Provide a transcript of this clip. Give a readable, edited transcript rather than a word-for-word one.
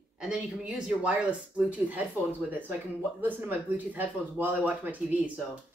And then you can use your wireless Bluetooth headphones with it. So I can listen to my Bluetooth headphones while I watch my TV. So.